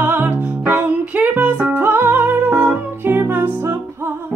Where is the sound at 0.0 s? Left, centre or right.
Right.